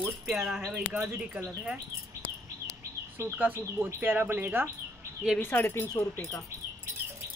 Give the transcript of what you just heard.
बहुत प्यारा है भाई, गाजरी कलर है। सूट का सूट बहुत प्यारा बनेगा। ये भी 350 रुपये का।